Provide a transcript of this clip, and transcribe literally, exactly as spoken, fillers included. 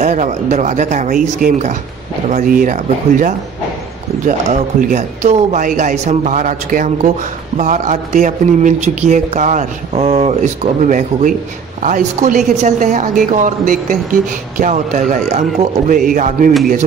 दरवाज़ा कहाँ है भाई इस गेम का? दरवाज़ा ये रहा, अबे खुल जा खुल जा, आ, खुल गया। तो भाई गाइस हम बाहर आ चुके हैं, हमको बाहर आते अपनी मिल चुकी है कार और इसको अभी बैक हो गई। आ इसको लेकर चलते हैं आगे को और देखते हैं कि क्या होता है गाइस। हमको अबे एक आदमी मिल गया।